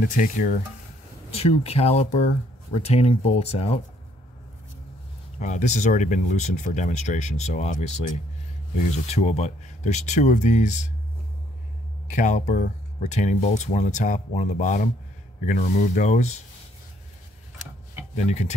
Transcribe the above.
To take your two caliper retaining bolts out. This has already been loosened for demonstration, so obviously you'll use a tool, but there's two of these caliper retaining bolts, one on the top, one on the bottom. You're going to remove those. Then you can take